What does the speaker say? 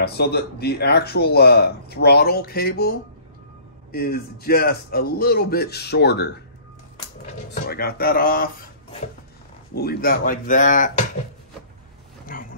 So the actual throttle cable is just a little bit shorter. So I got that off. We'll leave that like that.